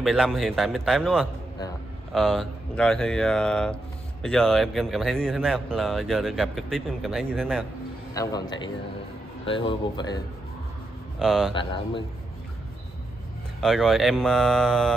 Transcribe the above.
75 hiện tại 18 đúng không? À. Rồi thì bây giờ em cảm thấy như thế nào? Là giờ được gặp trực tiếp em cảm thấy như thế nào? Em cảm thấy hơi hồi hộp vậy. Phải là mừng. Rồi em.